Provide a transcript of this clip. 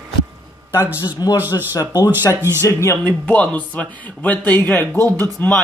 Также можешь получать ежедневный бонус в этой игре Golden.